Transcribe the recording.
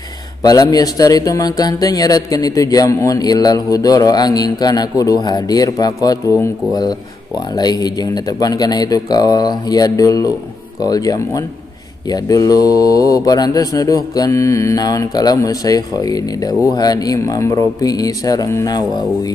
Falam yastaritu mangka henteu nyaratkeun itu jam'un illal hudura angin kana kudu hadir faqat wungkul. Wa alaihi jeung netepan kana itu kaul yadullu kaul jam'un ya dulu parantos nuduhkeun naon kalamu syaikhaini dawuhan Imam Rafi'i sareng Nawawi.